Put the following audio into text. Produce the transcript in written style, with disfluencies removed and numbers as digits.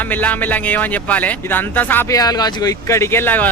మెల్లగా మెల్లగా ఏమని చెప్పాలి. ఇదంతా సాపేయాలి కావచ్చు. ఇక్కడికి వెళ్ళా.